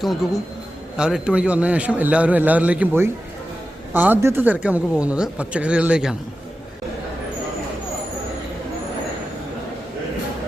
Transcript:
നോക്കൂ, രാവിലെ 8 മണിക്ക് വന്നതിന് ശേഷം എല്ലാവരും എല്ലാവരിലേക്കും പോയി. ആദ്യത്തെ തിരക്ക് നമുക്ക് പോകുന്നത് പച്ചക്കറികളിലേക്കാണ്.